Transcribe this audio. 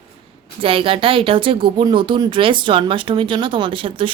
জায়গাটা। এটা হচ্ছে গোপুর নতুন ড্রেস জন্মাষ্টমীর জন্য, তোমাদের সাথে তো।